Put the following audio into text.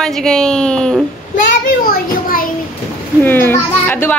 पहुंच गई। मैं भी पहुंच गई भाई। अब दोबारा।